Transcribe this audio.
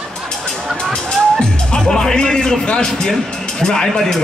Wollen wir einmal den Refrain spielen? Spielen wir einmal den